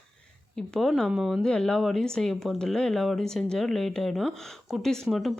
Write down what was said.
இப்போது நம்ம வந்து எல்லா வடையும் செய்ய போகிறதில்ல. எல்லா வடையும் செஞ்சால் லேட் ஆகிடும். குட்டீஸ் மட்டும்.